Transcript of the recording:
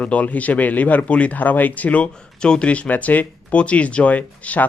দল হিসেবে লিভারপুলই ধারাবাহিক ছিল, 34 ম্যাচে 25 জয়, 7।